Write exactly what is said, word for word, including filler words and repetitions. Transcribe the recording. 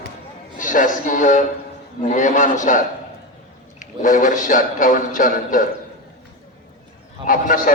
शासकीय नियमानुसार वयवर्ष अठ्ठावन्नच्या नंतर आपणा.